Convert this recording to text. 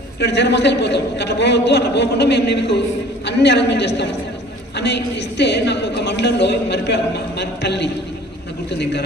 ఇక్కడ జ్వరం వస్తే వెళ్ళిపోతాం, అట్లా పోవద్దు, అట్లా పోకుండా మేము మీకు అన్ని అరేంజ్మెంట్ చేస్తాం అని ఇస్తే నాకు ఒక మండలంలో మర్పల్లి నాకు గుర్తుంది ఇంకా.